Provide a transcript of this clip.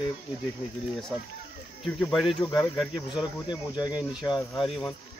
ये देखने के लिए ये सब, क्योंकि बड़े जो घर के बुजुर्ग होते हैं वो जाएंगे निशात हारीवन।